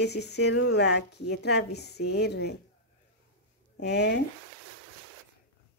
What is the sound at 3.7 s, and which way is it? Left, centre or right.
Speech, left.